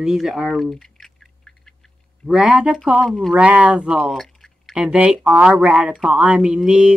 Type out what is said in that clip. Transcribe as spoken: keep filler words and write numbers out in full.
These are Radical Razzle, and they are radical. I mean, these.